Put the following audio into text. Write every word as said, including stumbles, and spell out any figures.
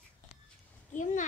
Kiếm.